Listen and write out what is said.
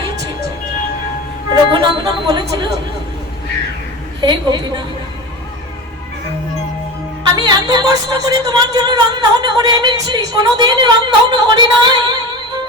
ছিল। রঘুনন্দন বলেছিল, হে গোপীনাথ, আমি এত কষ্ট করে তোমার জন্য রন্ধন করে এনেছি, কোনোদিন রন্ধন করি নাই।